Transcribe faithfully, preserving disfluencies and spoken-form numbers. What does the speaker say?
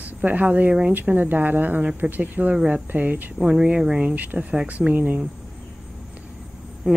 But how the arrangement of data on a particular web page, when rearranged, affects meaning. In